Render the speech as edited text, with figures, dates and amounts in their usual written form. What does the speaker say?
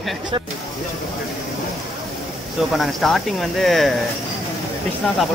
So இப்போ நாங்கள் starting வந்து ஃபிஷ் தான் சாப்பிடலாம்.